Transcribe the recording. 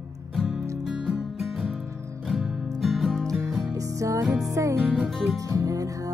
I started saying if you can't.